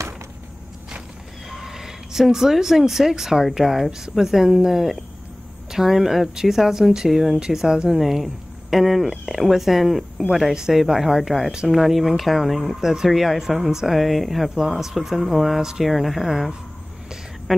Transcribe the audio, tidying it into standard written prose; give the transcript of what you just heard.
Since losing 6 hard drives within the time of 2002 and 2008, and within what I say by hard drives, I'm not even counting the 3 iPhones I have lost within the last year and a half. I